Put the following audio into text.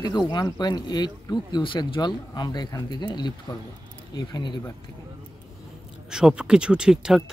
থেকে 1.82 কিউসেক জল আমরা এখান থেকে লিফট করব এই ফেনী রিভার থেকে। সব কিছু ঠিকঠাক।